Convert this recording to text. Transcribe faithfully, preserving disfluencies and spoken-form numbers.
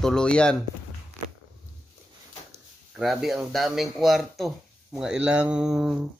Tuluyan. Grabe ang daming kwarto. Mga ilang.